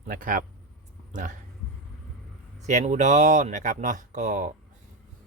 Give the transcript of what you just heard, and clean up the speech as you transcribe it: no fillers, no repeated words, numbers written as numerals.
นะครับ นะ เซียนอุดรนะครับเนาะก็